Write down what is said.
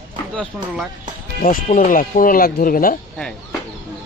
10-15 লাখ। 10-15 লাখ, 15 লাখ ধরবে না? হ্যাঁ।